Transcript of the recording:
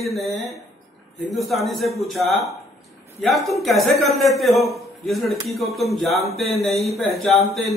ने हिंदुस्तानी से पूछा, यार तुम कैसे कर लेते हो, जिस लड़की को तुम जानते नहीं, पहचानते।